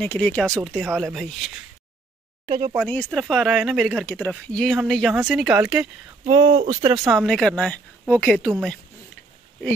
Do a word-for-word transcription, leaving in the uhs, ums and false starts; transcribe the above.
के लिए क्या सूरत हाल है भाई। का जो पानी इस तरफ आ रहा है ना मेरे घर की तरफ, ये हमने यहाँ से निकाल के वो उस तरफ सामने करना है, वो खेतों में।